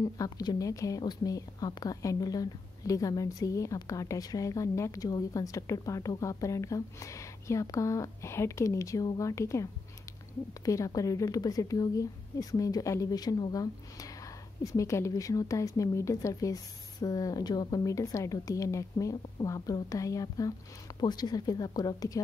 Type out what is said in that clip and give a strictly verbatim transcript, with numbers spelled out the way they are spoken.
आपकी जो नेक है उसमें आपका एनुलर लिगामेंट से ये आपका अटैच रहेगा। नेक जो होगी कंस्ट्रक्टेड पार्ट होगा अपर एंड का, ये आपका हेड के नीचे होगा, ठीक है। फिर आपका रेडियल ट्यूबरोसिटी होगी, इसमें जो एलिवेशन होगा, इसमें एक एलिवेशन होता है, इसमें मीडियल सरफेस जो आपका मीडियल साइड होती है नेक में वहाँ पर होता है ये आपका। पोस्टीरियर सरफेस आपको रफ दिखेगा।